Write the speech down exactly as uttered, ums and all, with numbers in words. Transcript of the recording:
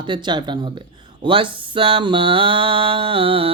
চার টান হবে। ওয়াসামা।